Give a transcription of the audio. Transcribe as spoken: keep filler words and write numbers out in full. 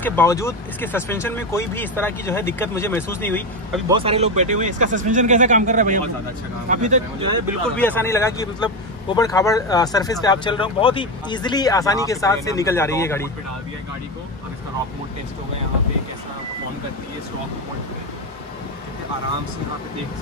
के बावजूद इसके सस्पेंशन में कोई भी इस तरह की जो है दिक्कत मुझे महसूस नहीं हुई। अभी बहुत सारे लोग बैठे हुए हैं। इसका सस्पेंशन कैसा काम कर रहा है भैया? बहुत ज़्यादा अच्छा काम। अभी तक जो है बिल्कुल भी ऐसा नहीं लगा कि मतलब उबड़ खाबड़ सरफेस पे आप चल रहे हो, बहुत ही ईजिली आसानी के साथ से निकल जा रही है गाड़ी। डाल दिया है गाड़ी को। अब इसका rock mode test होगा यहाँ पे, कैसा परफॉर्म करती है इस रॉक मोड पे, कितने आराम से यहाँ पे देख।